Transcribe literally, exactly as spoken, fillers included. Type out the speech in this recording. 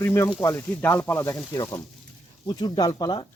Premium quality ডালপালা দেখেন কীরকম, প্রচুর ডালপালা।